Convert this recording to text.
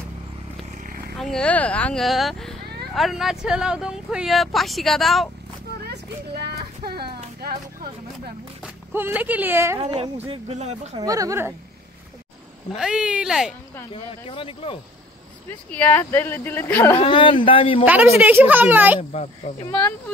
आङो अरुणाचलाव दंफैयो पासिघाटआव। घूमने के लिए। बोरो बोरो ओइलाय। कैमरा निकलो। स्पेस गैया, डिलीट खालाम। इमान दामि। दादा बिसोर एक्सेप्ट खालामलाय। इमान।